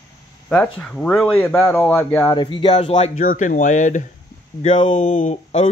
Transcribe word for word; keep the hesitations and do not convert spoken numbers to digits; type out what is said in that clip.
That's really about all I've got. If you guys like jerking lead, go oh.